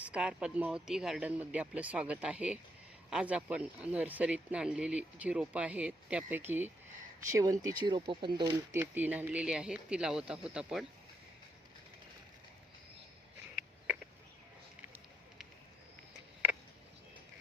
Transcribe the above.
नमस्कार, पद्मावती गार्डनमध्ये आपलं स्वागत आहे. आज आपण नर्सरीतनं आणलेली जी रोपं आहेत त्यापैकी शेवंतीची रोपं पण 2 ते 3 आणलेली आहेत, ती लावत आहोत आपण.